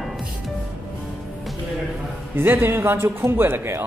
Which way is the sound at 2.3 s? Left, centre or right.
Right.